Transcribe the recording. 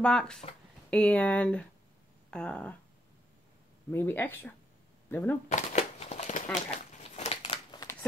Box and maybe extra. Never know. Okay.